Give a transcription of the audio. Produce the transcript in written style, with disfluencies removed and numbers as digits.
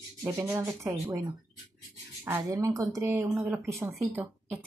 Depende de dónde estéis. Bueno, ayer me encontré uno de los pichoncitos. Este.